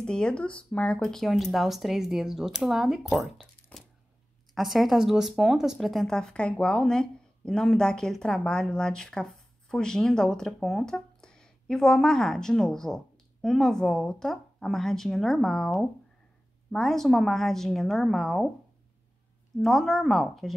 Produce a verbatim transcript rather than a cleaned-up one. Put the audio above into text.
Dedos, marco aqui onde dá os três dedos do outro lado e corto. Acerto as duas pontas pra tentar ficar igual, né? E não me dá aquele trabalho lá de ficar fugindo a outra ponta. E vou amarrar de novo, ó. Uma volta, amarradinha normal, mais uma amarradinha normal, nó normal, que a gente